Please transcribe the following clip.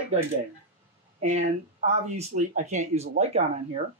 Light gun game. And obviously I can't use a light gun on here.